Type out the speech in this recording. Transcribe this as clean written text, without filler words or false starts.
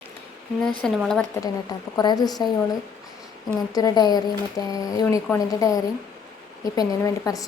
ഇന്ന് സിനിമകളെ ബർത്ത്ഡേ ആണ് കേട്ടോ. അപ്പോൾ കുറേ ദിവസമായി ഓള് ഇങ്ങനത്തെ ഒരു ഡയറി, മറ്റേ യൂണിക്കോണിന്റെ ഡയറി ഈ പെണ്ണിന് വേണ്ടി പറിച്ചു.